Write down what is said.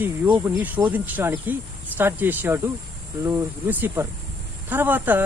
యోబుని శోధించడానికి స్టార్ట్ చేశాడు లూసిఫర్. తర్వాత.